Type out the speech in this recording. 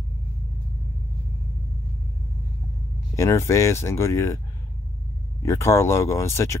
Interface and go to your car logo and set your